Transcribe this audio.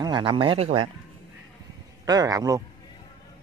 Là 5 mét đó các bạn, rất là rộng luôn.